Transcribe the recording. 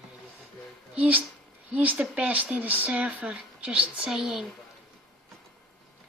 He's the best in the server, just saying.